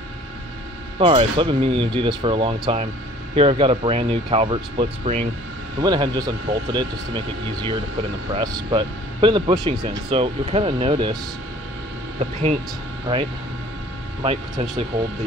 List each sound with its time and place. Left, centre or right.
0.9 s speech: centre
12.2 s speech: right
14.2 s speech: right